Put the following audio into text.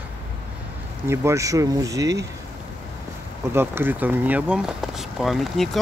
Небольшой музей под открытым небом с памятником.